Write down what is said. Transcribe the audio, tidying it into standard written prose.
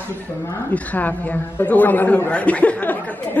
Die is gaaf, ja. Dat hoorde ik ook. Maar ik ga lekker.